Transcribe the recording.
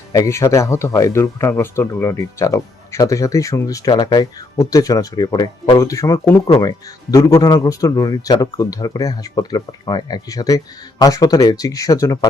একই সাথে আহত হয় দুর্ঘটনাগ্রস্ত লরির চালক। সাথে সাথেই সংশ্লিষ্ট এলাকায় উত্তেজনা ছড়িয়ে পড়ে। পরবর্তী সময় কোনো ক্রমে দুর্ঘটনাগ্রস্ত লরির চালককে উদ্ধার করে হাসপাতালে পাঠানো হয়। একই সাথে হাসপাতালে চিকিৎসার জন্য।